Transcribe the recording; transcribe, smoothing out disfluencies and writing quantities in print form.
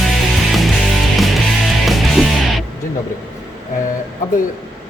Dzień dobry. Aby